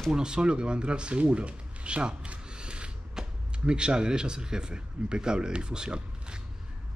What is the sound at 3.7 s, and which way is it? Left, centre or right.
Speech, right.